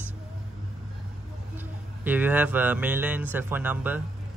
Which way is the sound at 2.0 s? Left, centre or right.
Centre.